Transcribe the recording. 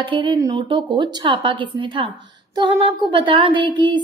आखिर इन नोटों को छापा किसने था? तो हम आपको बता दें कि।